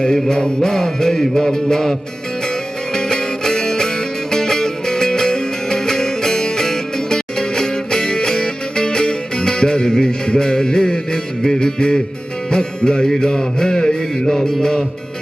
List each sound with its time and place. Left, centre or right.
0.0 s music: centre